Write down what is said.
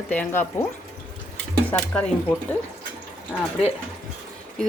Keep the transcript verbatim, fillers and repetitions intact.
தேங்காய் பூ சர்க்கரையும் போட்டு அப்படியே. இது.